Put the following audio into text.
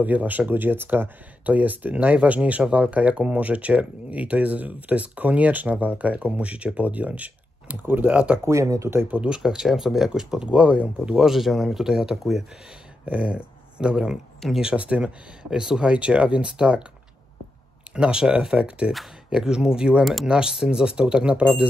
Waszego dziecka. To jest najważniejsza walka, jaką możecie i to jest konieczna walka, jaką musicie podjąć. Kurde, atakuje mnie tutaj poduszka. Chciałem sobie jakoś pod głowę ją podłożyć, ona mnie tutaj atakuje. Dobra, mniejsza z tym. Słuchajcie, a więc tak, nasze efekty. Jak już mówiłem, nasz syn został tak naprawdę